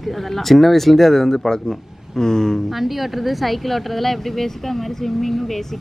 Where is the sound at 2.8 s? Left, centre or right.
Centre.